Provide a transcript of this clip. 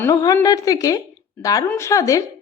অন্নভাণ্ডার থেকে দারুণ স্বাদের।